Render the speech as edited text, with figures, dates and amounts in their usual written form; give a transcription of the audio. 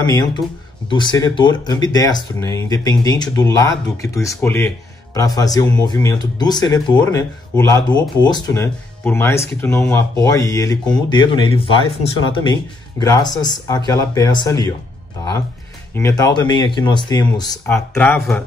Do seletor ambidestro, né? Independente do lado que tu escolher para fazer um movimento do seletor, né? O lado oposto, né? Por mais que tu não apoie ele com o dedo, né? Ele vai funcionar também graças àquela peça ali, ó, tá? Em metal também aqui nós temos a trava